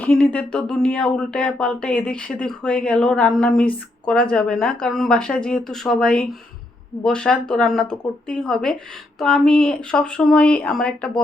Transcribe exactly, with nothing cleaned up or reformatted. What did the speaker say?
গৃহিণীদের তো দুনিয়া উল্টায় পাল্টায় এদিক সেদিক হয়ে গেল, রান্না মিস করা যাবে না, কারণ বাসায় যেহেতু সবাই বসা, তো রান্না তো করতেই হবে। তো আমি সব সময় আমার একটা।